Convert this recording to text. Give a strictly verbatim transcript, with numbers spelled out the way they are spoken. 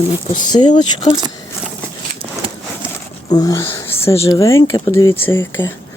Посилочка. О, все живеньке, подивіться, яке.